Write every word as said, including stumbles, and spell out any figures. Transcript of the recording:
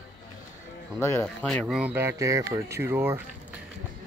And look at that, plenty of room back there for a two-door.